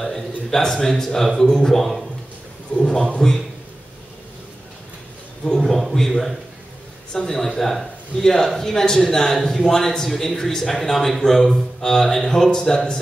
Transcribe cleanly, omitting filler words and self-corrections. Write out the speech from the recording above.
And Investment, Vũ Hoàng Huy, right? Something like that. He mentioned that he wanted to increase economic growth and hoped that the